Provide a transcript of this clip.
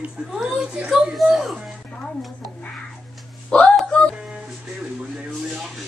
Oh, go more. Oh, go.